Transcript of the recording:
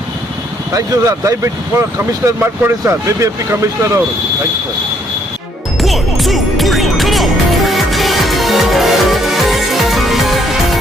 Thank you sir. ದಯವಿಟ್ಟು commissioner ಮಾಡ್ಕೊಳ್ಳಿ sir, BBMP commissioner ಅವರು. Thank you sir. One, two, three, come on!